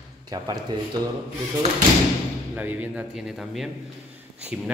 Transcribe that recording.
Que aparte de todo, la vivienda tiene también gimnasio.